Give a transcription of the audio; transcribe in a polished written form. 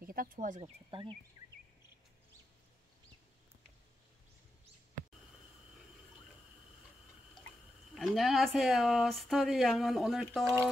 이게 딱 좋아 지금 적당해. 안녕하세요. 스토리 양은 오늘 또.